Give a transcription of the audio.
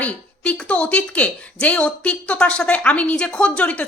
তিক্ত অতীতকে, যেই তিক্ততার সাথে আমি নিজে খোদ জড়িত।